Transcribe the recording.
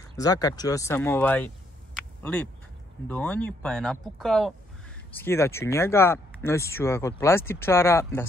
Zakačio sam ovaj lip donji pa je napukao. Skidat ću njega, nosit ću ga kod plastičara da.